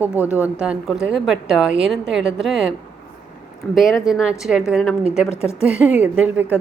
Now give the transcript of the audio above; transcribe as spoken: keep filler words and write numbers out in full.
ಮಲ್ಕೋಬೋದು ಅಂತ ಅಂದ್ಕೊಳ್ತಾಯಿದ್ದೆ. ಬಟ್ ಏನಂತ ಹೇಳಿದ್ರೆ, ಬೇರೆ ದಿನ ಆ್ಯಕ್ಚುಲಿ ಹೇಳ್ಬೇಕಂದ್ರೆ ನಮ್ಗೆ ನಿದ್ದೆ ಬರ್ತಿರುತ್ತೆ ಎದ್ದೇಳಬೇಕಂದ್ರೆ.